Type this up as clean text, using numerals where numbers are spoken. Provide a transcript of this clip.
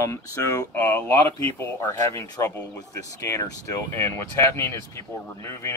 So a lot of people are having trouble with this scanner still, and what's happening is people are removing